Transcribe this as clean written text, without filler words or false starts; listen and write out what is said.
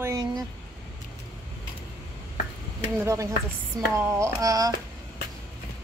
Even the building has a small